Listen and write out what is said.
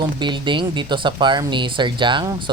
Building dito sa farm ni Sir Jang. So